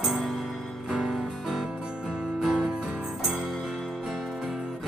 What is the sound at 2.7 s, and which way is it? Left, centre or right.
Music, right.